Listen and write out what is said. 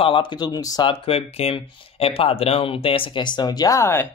Falar porque todo mundo sabe que o webcam é padrão, não tem essa questão de ah,